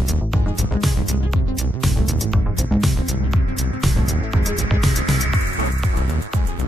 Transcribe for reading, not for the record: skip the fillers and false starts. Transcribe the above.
(no speech)